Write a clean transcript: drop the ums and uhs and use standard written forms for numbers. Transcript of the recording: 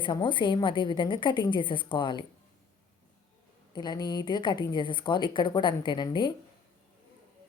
Same అదే విధంగా cutting చేసేసుకోవాలి. ఇలా నీట్గా కటింగ్ చేసేసుకోవాలి. ఇక్కడ కూడా అంతేనండి.